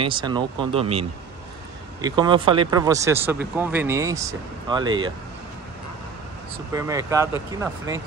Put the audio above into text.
No condomínio. E como eu falei para você sobre conveniência, olha aí, ó. Supermercado aqui na frente.